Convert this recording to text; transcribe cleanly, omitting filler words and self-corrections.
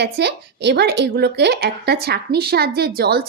গেছে। এবার এগুলোকে একটা ছাঁকনির সাহায্যে জল।